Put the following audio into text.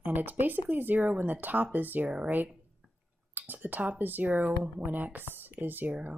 And it's basically 0 when the top is 0, right? So the top is 0 when x is 0.